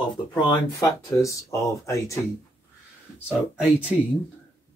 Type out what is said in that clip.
Of the prime factors of 18. So 18